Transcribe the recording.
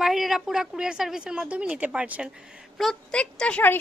বাইরের আপুরা কুরিয়ার সার্ভিসের মাধ্যমে নিতে পারছেন। প্রত্যেকটা শাড়ি।